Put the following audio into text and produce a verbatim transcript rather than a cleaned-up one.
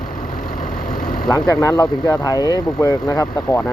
หลังจากนั้นเราถึงจะไถบุกเบิกนะครับแต่ก่อนนะ